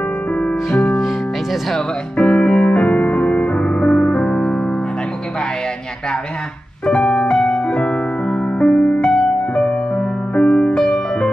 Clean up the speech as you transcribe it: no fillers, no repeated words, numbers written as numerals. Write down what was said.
Đánh sơ sơ vậy. Đánh một cái bài nhạc đạo đấy ha.